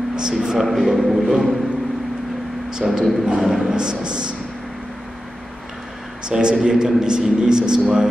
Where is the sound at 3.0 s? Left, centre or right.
Centre.